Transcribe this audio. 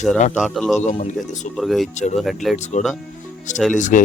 Tata logo మనకైతే super గా ఇచ్చాడు. హెడ్ లైట్స్ కూడా స్టైలిష్ గా.